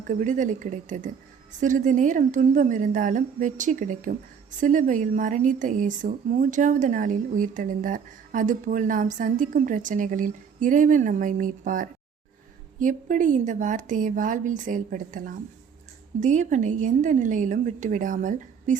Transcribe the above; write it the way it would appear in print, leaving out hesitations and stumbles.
விடுதலை கிடைத்தது. சிறிது நேரம் துன்பம் இருந்தாலும் வெற்றி கிடைக்கும். சிலுவையில் மரணித்த இயேசு மூன்றாவது நாளில் உயிர்த்தெழுந்தார். அதுபோல் நாம் சந்திக்கும் பிரச்சனைகளில் இறைவன் நம்மை மீட்பார். எப்படி இந்த வார்த்தையை வாழ்வில் செயல்படுத்தலாம்? தேவனை எந்த நிலையிலும் விட்டுவிடாமல்.